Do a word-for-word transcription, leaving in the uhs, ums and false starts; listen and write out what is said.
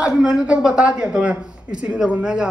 अभी मैंने तो बता दिया तुम्हें, इसीलिए देखो मैं जा।